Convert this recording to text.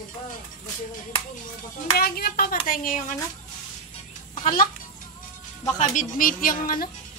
Hindi, lagi napapatay ngayong ano. Nakalak. Baka bidmate yung ano.